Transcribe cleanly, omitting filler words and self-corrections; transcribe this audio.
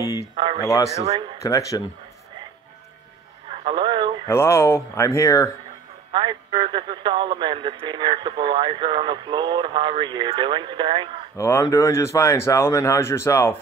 I lost the connection. Hello? Hello, I'm here. Hi, sir. This is Solomon, the senior supervisor on the floor. How are you doing today? Oh, I'm doing just fine, Solomon. How's yourself?